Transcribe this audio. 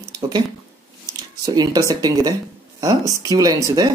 Okay, so intersecting ಇದೆ, ಸ್ಕ್ಯೂ lines ಇದೆ.